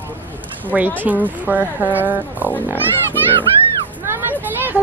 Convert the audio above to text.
Waiting for her owner here.